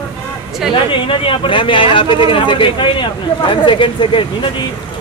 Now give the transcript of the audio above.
चलिए। हिना जी यहाँ पर मैम यहाँ पे देखना, सेकंड। देखा ही नहीं आपने। Ma'am second second. Hina ji.